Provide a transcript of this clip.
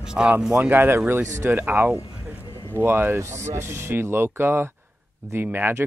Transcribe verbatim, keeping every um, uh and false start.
Um, one guy that really stood out was Shiloka, the magic.